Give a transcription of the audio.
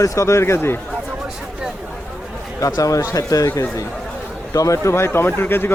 কত এর কেজি? কাঁচামরিচ 60 টাকা কেজি। টমেটো ভাই, টমেটোর কেজি?